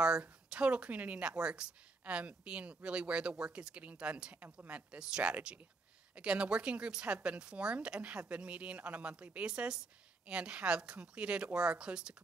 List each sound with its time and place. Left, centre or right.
0.0 s speech: centre